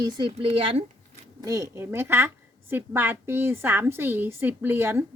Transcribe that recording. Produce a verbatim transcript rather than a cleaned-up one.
สิบเหรียญ นี่เห็นไหมคะ สิบ บาทปี สามสี่ สิบ เหรียญ